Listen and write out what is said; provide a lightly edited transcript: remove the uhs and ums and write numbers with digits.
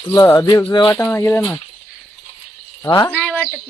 तुला देव वाटा गेलं ना? हा. नाही वाटत.